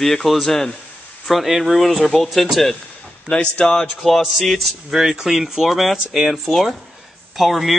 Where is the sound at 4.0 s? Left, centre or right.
Centre.